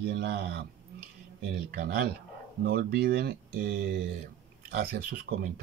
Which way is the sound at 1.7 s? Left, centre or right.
Right.